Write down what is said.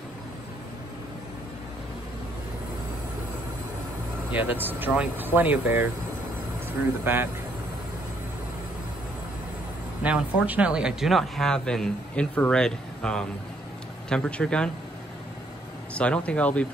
Yeah, that's drawing plenty of air through the back. Now, unfortunately, I do not have an infrared temperature gun, so I don't think I'll be